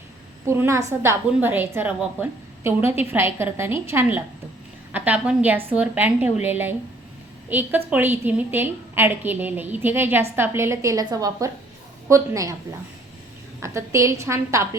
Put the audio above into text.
पूर्ण असं दाबून भरायचा रवा पण, तेवढं ते फ्राय करताना छान लागतं. आता आपण गॅसवर पॅन ठेवलेला आहे. एकच पळी इथे मी तेल ॲड केलेलं आहे. इथे काही जास्त आपल्याला तेलाचा वापर होत नाही आपला. आता तेल छान तापले.